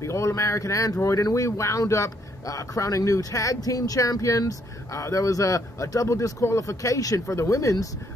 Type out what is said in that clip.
The All-American Android, and we wound up crowning new tag team champions. There was a double disqualification for the women's.